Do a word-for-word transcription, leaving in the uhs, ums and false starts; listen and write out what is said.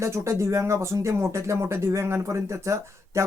छोट्या दिव्यांगापासून ते मोठ्यातल्या मोठ्या दिव्यांगांपर्यंत त्याचा त्या.